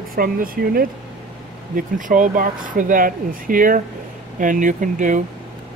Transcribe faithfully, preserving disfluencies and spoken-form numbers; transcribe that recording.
From this unit. The control box for that is here, and you can do.